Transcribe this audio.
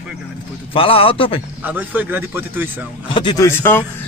Fala alto, rapaz. A noite foi grande em Prostituição. Prostituição?